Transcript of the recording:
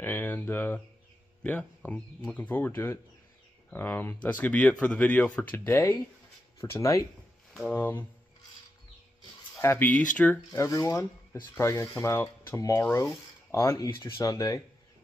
And yeah, I'm looking forward to it. That's going to be it for the video for today, for tonight. Happy Easter, everyone. This is probably going to come out tomorrow on Easter Sunday.